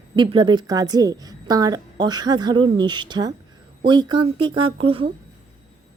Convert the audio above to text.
বিপ্লবের কাজে তাঁর অসাধারণ নিষ্ঠা, ঐকান্তিক আগ্রহ।